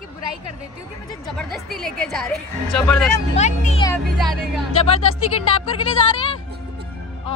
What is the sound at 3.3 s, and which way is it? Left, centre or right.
Speech, centre.